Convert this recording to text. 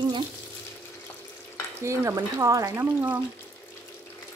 Nha. Chiên rồi mình kho lại nó mới ngon.